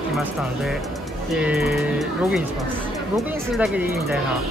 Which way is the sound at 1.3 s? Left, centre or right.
Centre.